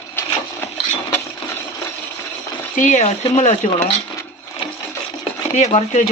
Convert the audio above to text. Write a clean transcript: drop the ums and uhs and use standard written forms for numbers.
தீயை சிம்மில் வச்சுக்கணும். தீயை குறைச்சி வச்சு.